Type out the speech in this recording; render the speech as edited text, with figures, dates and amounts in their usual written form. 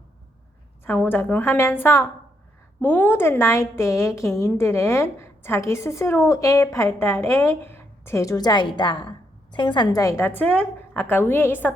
상호작용하면서 모든 나이대의 개인들은 자기 스스로의 발달의 제조자이다. 생산자이다. 즉 아까 위에 있었던